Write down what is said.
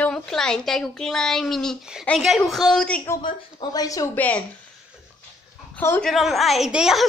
Helemaal klein. Kijk hoe klein mini. En kijk hoe groot ik opeens zo ben. Groter dan een ei. Ik deed jou.